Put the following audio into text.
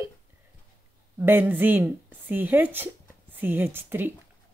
Benzene CH CH3.